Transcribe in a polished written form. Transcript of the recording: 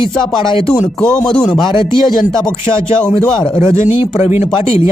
पाडा येथून क मधून भारतीय जनता पक्षाच्या उमेदवार रजनी प्रवीण पाटील.